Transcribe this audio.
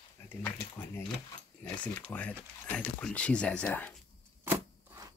غادي نوريكم هنايا، نعزل لكم هذا كلشي زعزع.